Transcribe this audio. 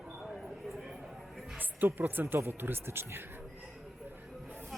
Stuprocentowo turystycznie.